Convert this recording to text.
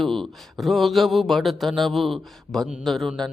ರೋಗವು ಬಡತನವು ಬಂದರು.